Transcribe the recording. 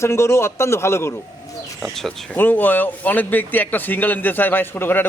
গরু অত্যন্ত ভালো গরু। আচ্ছা আচ্ছা। কোনো অনেক ব্যক্তি একটা সিঙ্গেল নিতে চায় ভাই, ছোটখাটো।